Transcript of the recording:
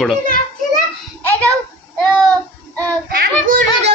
ପଡ଼। ନଥିଲା। ଏଇଟା। ଆଗରୁ।